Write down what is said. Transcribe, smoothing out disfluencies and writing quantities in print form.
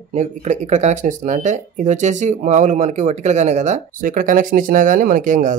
నేను ఇక్కడ కనెక్షన్ ఇస్తున్నా. అంటే ఇది వచ్చేసి మామూలుగా మనకి వర్టికల్ గానే కదా, సో ఇక్కడ కనెక్షన్ ఇచ్చినా గానీ మనకేం కాదు.